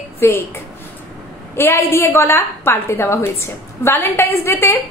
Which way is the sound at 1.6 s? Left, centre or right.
Left.